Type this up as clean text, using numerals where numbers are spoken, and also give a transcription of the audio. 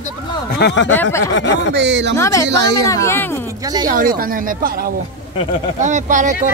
No, hombre, la mochila ahí. Bien. Sí, ahorita no me para vos. No me para el corazón.